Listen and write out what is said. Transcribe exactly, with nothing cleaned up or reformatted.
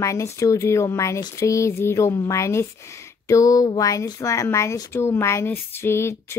minus two, zero, minus three, zero, minus two, minus one, minus two, minus three, three.